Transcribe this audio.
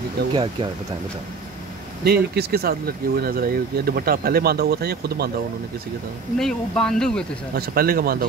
क्या क्या बताएं, बताएं। नहीं, किसके साथ लटके हुए नजर आए? ये दुपट्टा पहले बांधा हुआ था या खुद बांधा हुआ उन्होंने किसी के साथ? नहीं, वो बांधे हुए थे सर। अच्छा, पहले का बांधा।